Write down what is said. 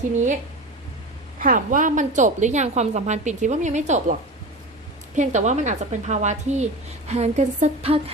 ทีนี้ ถามว่ามันจบหรือยังความสัมพันธ์ปิ่นคิดว่ามันยังไม่จบหรอก เพียงแต่ว่ามันอาจจะเป็นภาวะที่ห่างกันสักพัก